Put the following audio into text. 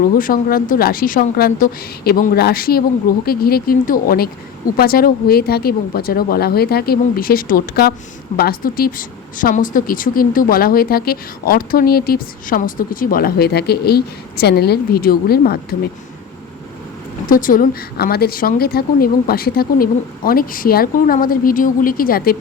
গ্রহ সংক্রান্ত, রাশি সংক্রান্ত এবং রাশি এবং গ্রহকে ঘিরে কিন্তু অনেক উপাচারও হয়ে থাকে এবং উপাচারও বলা হয়ে থাকে এবং বিশেষ টোটকা, বাস্তু টিপস সমস্ত কিছু কিন্তু বলা হয়ে থাকে, অর্থ নিয়ে টিপস সমস্ত কিছু বলা হয়ে থাকে এই চ্যানেলের ভিডিওগুলির মাধ্যমে। তো চলুন আমাদের সঙ্গে থাকুন এবং পাশে থাকুন এবং অনেক শেয়ার করুন আমাদের ভিডিওগুলিকে, যাতে।